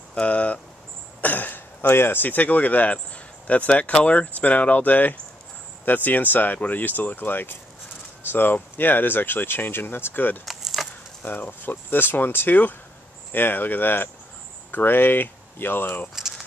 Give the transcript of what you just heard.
Oh yeah, see, take a look at that. That's that color. It's been out all day. That's the inside, what it used to look like. So, yeah, it is actually changing. That's good. We'll flip this one too. Yeah, look at that. Gray, yellow.